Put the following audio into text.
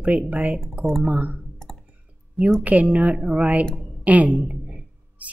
By comma. You cannot write and.